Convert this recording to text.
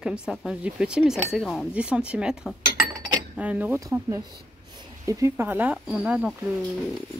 Comme ça, enfin je dis petit mais c'est assez grand, 10 cm à 1,39 €. Et puis par là, on a donc le